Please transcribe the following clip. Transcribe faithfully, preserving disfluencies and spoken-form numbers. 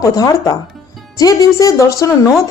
પધારતા. જે દિવસે દર્શન ન.